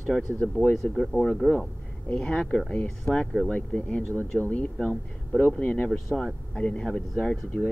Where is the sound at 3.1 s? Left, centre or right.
Left.